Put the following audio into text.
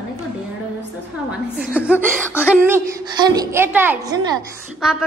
भनेको ढेँडो जस्तो छ भनेको। अनि यता हेर्छु न पापा।